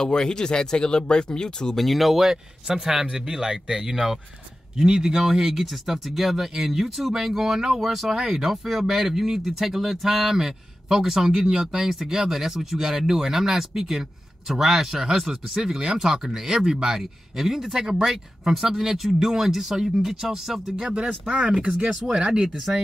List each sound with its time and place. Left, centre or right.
0.0 s speech: centre
1.8 s speech: centre
16.5 s speech: centre
20.9 s speech: right
22.2 s speech: centre